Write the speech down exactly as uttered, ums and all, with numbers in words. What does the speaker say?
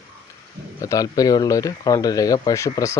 അപ്പോൾ താല്പര്യമുള്ളവർ കോൺടാക്ട് ചെയ്യുക. പശു പ്രസവ.